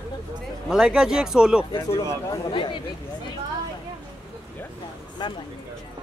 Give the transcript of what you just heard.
Malaika जी एक solo.